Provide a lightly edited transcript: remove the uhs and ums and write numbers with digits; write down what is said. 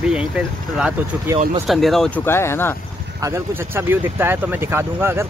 अभी यहीं पे रात हो चुकी है, ऑलमोस्ट अंधेरा हो चुका है, है ना। अगर कुछ अच्छा व्यू दिखता है तो मैं दिखा दूंगा, अगर